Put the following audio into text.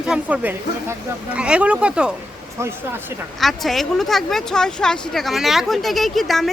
Confirm করবেন। এগুলো কত? 680 টাকা। আচ্ছা, এগুলো থাকবে 680 টাকা। মানে এখন থেকেই কি দামে?